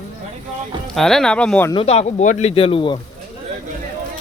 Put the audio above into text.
અરે ને, આપણે મોહનનું તો આખું બોર્ડ લીધેલું હોય.